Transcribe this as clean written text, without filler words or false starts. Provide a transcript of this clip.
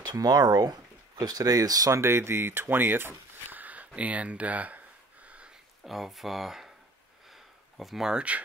Tomorrow, because today is Sunday the 20th and of March.